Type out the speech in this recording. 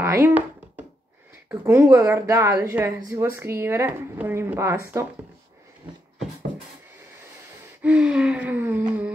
Che comunque guardate, cioè si può scrivere con l'impasto.